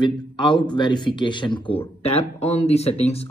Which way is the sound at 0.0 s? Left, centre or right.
Centre.